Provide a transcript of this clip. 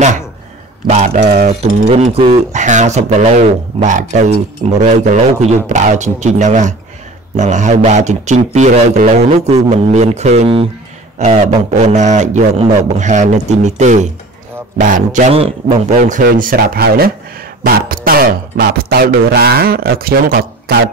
ណាស់ បាទ ទម្ងន់គឺ50គីឡូ បាទ ទៅ100គីឡូ គឺយើងប្រើជញ្ជីងហ្នឹងហើយ ហ្នឹងហើយ។ បាទ ជញ្ជីង200គីឡូនោះ គឺមិនមានឃើញបងប្អូនណាយកមកបង្ហាញនៅទីនេះទេ។ បាទ អញ្ចឹងបងប្អូនឃើញស្រាប់ហើយណា។ បាទ ផ្តិល បាទ ផ្តិលដូរ៉ាខ្ញុំក៏កើត។